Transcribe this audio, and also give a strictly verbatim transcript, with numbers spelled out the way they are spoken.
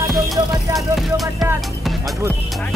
दो किलो पचास, दो किलो पचास। मजबूत।